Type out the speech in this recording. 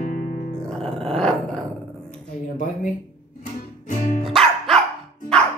Are you gonna bite me?